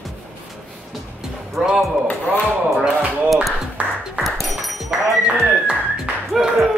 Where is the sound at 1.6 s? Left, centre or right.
Centre.